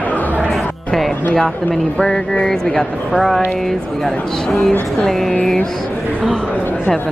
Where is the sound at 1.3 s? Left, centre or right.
Left.